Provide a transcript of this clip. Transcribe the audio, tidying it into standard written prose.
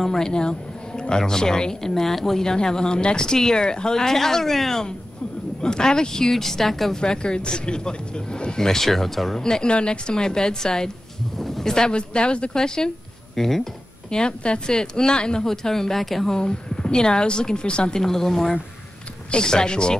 Home right now? I don't have a home. Sherry and Matt. Well, you don't have a home. Next to your hotel room. I have a huge stack of records. Next to your hotel room? No, next to my bedside. That was the question? Mm-hmm. Yep, that's it. Well, not in the hotel room, back at home. You know, I was looking for something a little more exciting. Sexual.